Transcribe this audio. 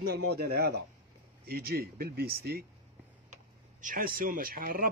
عندنا الموديل هذا يجي بالبيستي، شحال السومه؟ شحال؟